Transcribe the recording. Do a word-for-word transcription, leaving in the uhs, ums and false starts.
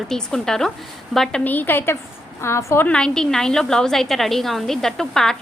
తీసుకుంటారు. బట్ మీకైతే four ninety నైన్లో బ్లౌజ్ అయితే రెడీగా ఉంది. That pattern.